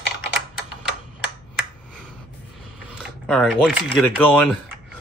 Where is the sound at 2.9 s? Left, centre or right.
Centre.